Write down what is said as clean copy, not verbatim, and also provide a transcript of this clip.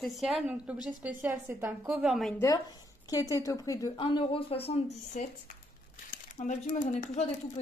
Spécial. Donc l'objet spécial, c'est un cover minder qui était au prix de 1,77 €. D'habitude, moi j'en ai toujours des tout petits.